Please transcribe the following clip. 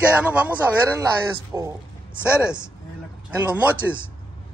Que ya nos vamos a ver en la Expo Ceres, en Los Mochis.